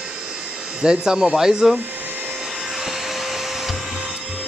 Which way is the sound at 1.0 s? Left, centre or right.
Centre.